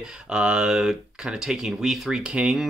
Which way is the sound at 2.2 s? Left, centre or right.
Centre.